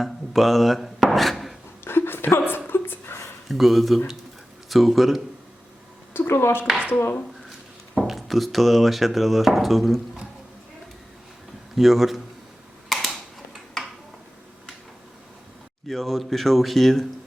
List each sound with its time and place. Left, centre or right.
0.0 s a sound: centre
1.8 s a sound: left
3.5 s speech: centre
6.2 s speech: left
6.7 s speech: right
7.9 s speech: centre
11.7 s speech: centre
12.9 s a sound: centre
15.9 s speech: centre